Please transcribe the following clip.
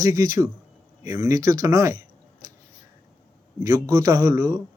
কিছু এমনিতে তো নয়। যোগ্যতা হলো।